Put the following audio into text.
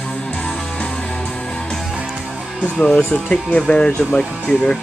Miss Melissa taking advantage of my computer.